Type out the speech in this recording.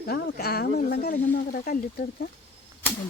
ആ വെള്ളം കലങ്ങുന്ന നോക്കട്ടെ, കല്ലിട്ടെടുക്കാം.